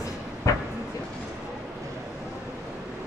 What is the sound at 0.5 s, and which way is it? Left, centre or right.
Vehicle, left.